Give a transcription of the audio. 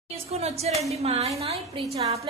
తీసుకొని వచ్చారండి మా ఆయన. ఇప్పుడు ఈ చేపలు.